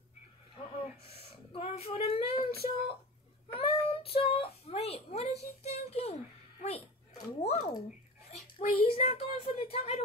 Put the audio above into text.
Uh-oh. Going for the moonsault. Moonsault. Wait, what is he thinking? Wait, whoa. Wait, he's not going for the title.